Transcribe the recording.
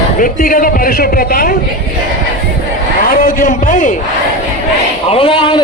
వ్యక్తిగత పరిశుభ్రత, ఆరోగ్యంపై అవగాహన.